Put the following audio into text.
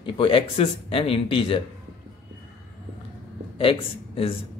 இப்போ x is an integer, x is